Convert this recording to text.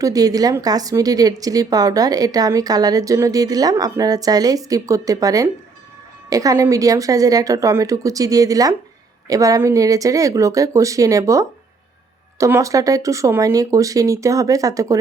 একটু দিয়ে দিলাম কাশ্মীরি red chilli powder, এটা আমি কালারের জন্য দিয়ে দিলাম, আপনারা চাইলে স্কিপ করতে পারেন। এখানে মিডিয়াম সাইজের একটা টমেটো কুচি দিয়ে দিলাম। এবার আমি নেড়ে চেড়ে এগুলোকে কষিয়ে নেব। তো মশলাটা একটু সময় নিয়ে কষিয়ে নিতে হবে, তাতে করে।